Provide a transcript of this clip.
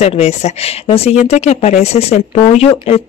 Cerveza. Lo siguiente que aparece es el pollo. El